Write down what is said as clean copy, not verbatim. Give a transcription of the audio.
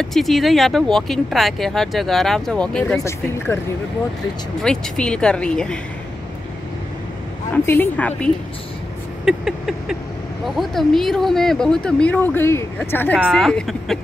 अच्छी चीज़ है, यहाँ पे वॉकिंग ट्रैक है, हर जगह आराम से वॉकिंग कर सकते हैं। फील कर रही हूँ, बहुत रिच हूँ। रिच फील कर रही है। I am feeling happy. बहुत अमीर हूँ मैं, बहुत अमीर हो गई अचानक से।